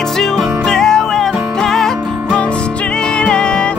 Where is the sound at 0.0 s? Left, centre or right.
Centre.